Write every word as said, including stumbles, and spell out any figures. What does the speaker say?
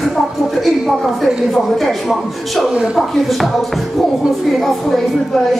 Gepakt op de inpakafdeling van de Kerstman. Zo in een pakje gestouwd, per ongeluk verkeerd afgeleverd bij.